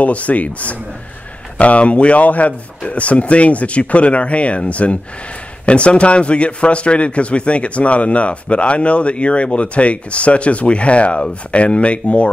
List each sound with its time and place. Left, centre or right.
0.0 s a man's voice: left